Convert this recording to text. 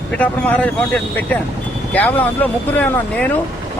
పిఠాపురం మహారాజా foundation పెట్టాను. కేవలం అందులో ముగ్గురు ఉన్నాను, నేను,